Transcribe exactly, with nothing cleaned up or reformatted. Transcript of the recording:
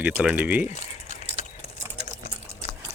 గిత్తలండి ఇవి.